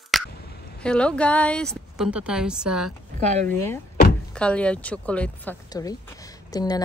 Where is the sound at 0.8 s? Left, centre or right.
Centre.